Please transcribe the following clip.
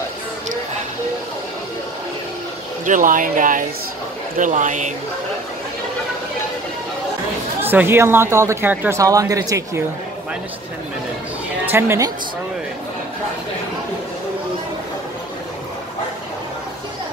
They're lying, guys. They're lying. So he unlocked all the characters. How long did it take you? Minus 10 minutes. 10 minutes? Oh, wait.